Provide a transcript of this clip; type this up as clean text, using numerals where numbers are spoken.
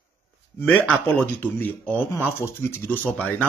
Mee apology to me or mma afọ street gido sọbarị na.